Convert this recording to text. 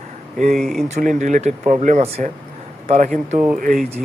এই insulin related problem আছে, তারা কিন্তু এই।